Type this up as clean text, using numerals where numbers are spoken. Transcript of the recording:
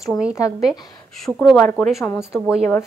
রুমেই থাকবে। শুক্রবার করে সমস্ত বই আবার।